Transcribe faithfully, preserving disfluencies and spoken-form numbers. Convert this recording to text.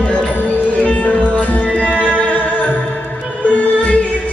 พี่สอน ไม่